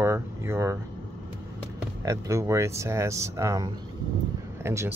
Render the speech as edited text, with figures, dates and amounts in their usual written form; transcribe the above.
Your AdBlue where it says engine.